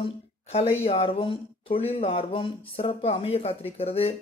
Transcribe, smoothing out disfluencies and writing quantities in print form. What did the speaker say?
கலை ஆர்வம், தொழில் ஆர்வம் சிறப்பாக அமைய காத்திருக்கிறது.